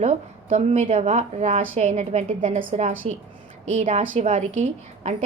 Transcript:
తొమ్మిదవ రాశి అయినటువంటి ధనుసు రాశి. ఈ రాశి వారికి అంటే.